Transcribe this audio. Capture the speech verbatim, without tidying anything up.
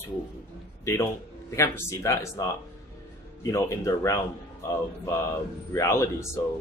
They don't, they can't perceive that. It's not, you know, in their realm of um, reality. So.